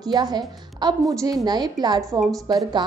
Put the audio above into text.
किया है, अब मुझे नए प्लेटफॉर्म्स पर काम।